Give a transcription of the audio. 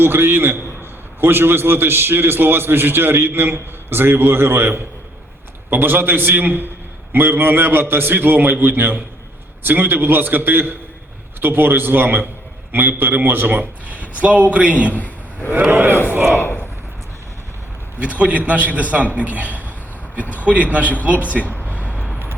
України хочу висловити щирі слова співчуття рідним загиблого героя. Побажати всім мирного неба та світлого майбутнього. Цінуйте, будь ласка, тих, хто поруч з вами. Ми переможемо. Слава Україні! Героям слава! Відходять наші десантники, відходять наші хлопці.